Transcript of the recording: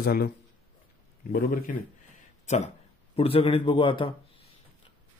झालं, बरोबर की नाही? चला, पुढचं गणित बघू आता.